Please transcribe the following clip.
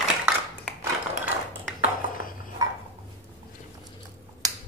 (no speech)